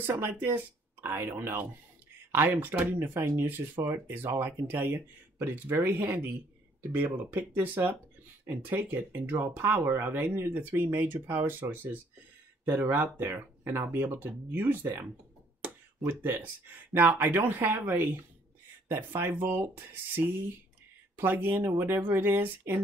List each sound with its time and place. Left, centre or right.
0.0 s speech: right